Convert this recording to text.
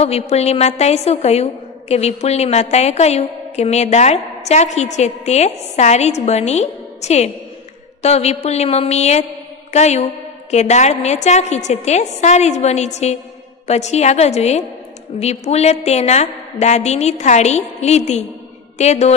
વિપુલની માતાએ શું કહ્યું? કે વિપુલની માતાએ કહ્યું કે મેં દાળ ચાખી છે, તે સારી જ બની છે. તો વિપુલની મમ્મીએ કહ્યું કે દાળ મેં ચાખી છે, તે સારી જ બની છે. પછી આગળ જોઈએ. વિપુલે તેના દાદીની થાળી લીધી. તે.